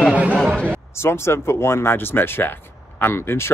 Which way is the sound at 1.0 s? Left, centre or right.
Left.